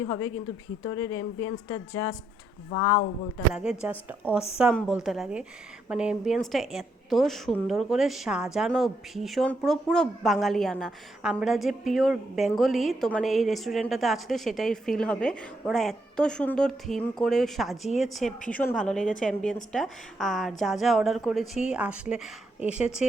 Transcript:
হবে, কিন্তু ভিতরের অ্যাম্বিয়েন্সটা জাস্ট ওয়াও বলতে লাগে, জাস্ট অসাম বলতে লাগে। মানে অ্যাম্বিয়েন্সটা এত সুন্দর করে সাজানো, ভীষণ পুরো পুরো বাঙালিয়ানা। আমরা যে পিওর বেঙ্গলি, তো মানে এই রেস্টুরেন্টটাতে আসলে সেটাই ফিল হবে। ওরা এত সুন্দর থিম করে সাজিয়েছে, ভীষণ ভালো লেগেছে অ্যাম্বিয়েন্সটা। আর যা যা অর্ডার করেছি আসলে এসেছে।